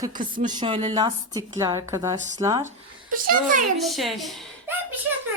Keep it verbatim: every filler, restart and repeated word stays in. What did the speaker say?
Kısmı şöyle lastikli arkadaşlar. Bir şey Böyle bir şey. Ben bir şey.